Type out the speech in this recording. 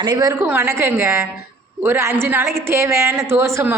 அனைவருக்கும் வணக்கங்க. ஒரு 5 நாளைக்கு தேவையான தோசை.